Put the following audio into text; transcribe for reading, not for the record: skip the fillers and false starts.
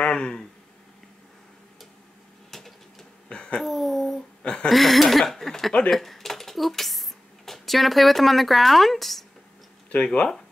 Oh. Oh dear. Oops. Do you want to play with them on the ground? Do they go up?